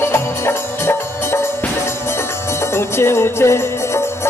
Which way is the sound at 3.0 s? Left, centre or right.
Left.